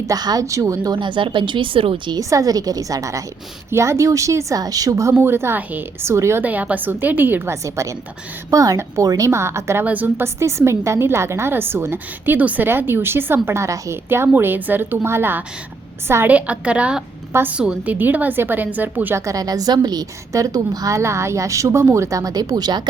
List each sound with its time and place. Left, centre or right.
0.1 s a woman's voice: right
0.9 s speech: right
2.1 s a woman's voice: right
5.1 s a woman's voice: right
6.4 s a woman's voice: centre
7.5 s a woman's voice: right
9.8 s a woman's voice: right
10.2 s a woman's voice: right
14.1 s a woman's voice: right
16.3 s a woman's voice: centre
19.2 s a woman's voice: right